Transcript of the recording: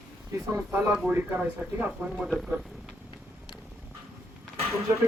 ही संस्था लागवडी करायसाठी आपण मदत करतो. तुमच्या.